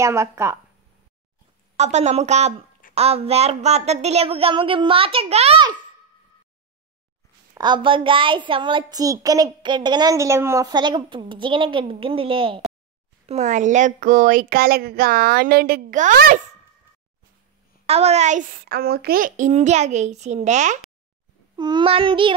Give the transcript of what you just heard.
വെക്കാം. അപ്പൊ നമുക്ക് ആ വേറെ പാത്രത്തിലേക്ക് നമുക്ക് മാറ്റാം ഗായ്സ്. അപ്പൊ ഗായ്സ്, നമ്മളെ ചിക്കനൊക്കെ എടുക്കണില്ലേ, മസാല ഒക്കെ പിടിച്ചിങ്ങനെ എടുക്കണ്ടില്ലേ, നല്ല കോഴിക്കാലൊക്കെ കാണുന്നുണ്ട് ഗായ്സ്. അപ്പൊ ഗായ്സ്, നമുക്ക് ഇന്ത്യ ഗേറ്റിന്റെ മന്തി.